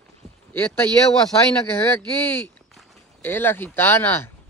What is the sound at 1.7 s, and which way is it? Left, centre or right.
Speech, centre.